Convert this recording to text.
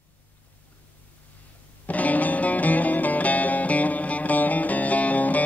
(no speech)